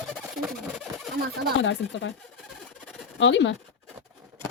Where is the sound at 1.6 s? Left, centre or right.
Left.